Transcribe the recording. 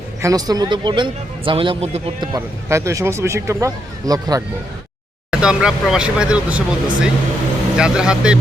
হেনস্থার মধ্যে পড়বেন, ঝামেলার মধ্যে পড়তে পারেন। তাই তো এই সমস্ত বিষয় একটু আমরা লক্ষ্য রাখবো। তো আমরা প্রবাসী ভাইদের উদ্দেশ্যে বলতেছি, যাদের হাতে